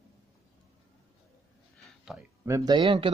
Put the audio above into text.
طيب مبدئيا كده.